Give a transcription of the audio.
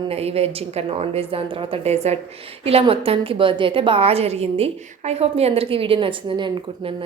ఉన్నాయి, వెజ్ ఇంకా non veg, దాని తర్వాత డెజర్ట్. ఇలా మొత్తానికి బర్త్డే అయితే బాగా జరిగింది. I hope మీ అందరికీ వీడియో నచ్చిందని అనుకుంటున్నాను.